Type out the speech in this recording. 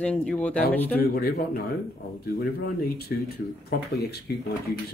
Then you will damage them? I will do whatever I know. I will do whatever I need to properly execute my duties.